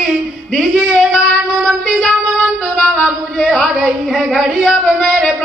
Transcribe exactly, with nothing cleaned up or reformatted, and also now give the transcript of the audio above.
दीजिएगा अनुमति जामवंत बाबा, मुझे आ गई है घड़ी अब मेरे।